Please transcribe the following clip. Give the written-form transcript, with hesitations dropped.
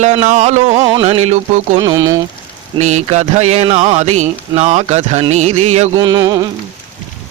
నాలోన నిలుపుకొనుము, నీ కథయే నాది నా కథ నీదియగును.